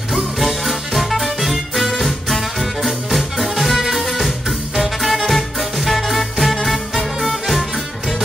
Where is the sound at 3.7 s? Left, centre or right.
Centre.